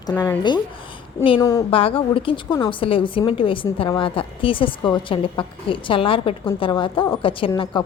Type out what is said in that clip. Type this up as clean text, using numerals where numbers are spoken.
చెప్తున్నానండి. నేను బాగా ఉడికించుకొని అవసరం లేదు, సిమెంట్ వేసిన తర్వాత తీసేసుకోవచ్చండి పక్కకి. చల్లారి పెట్టుకున్న తర్వాత ఒక చిన్న కప్పు.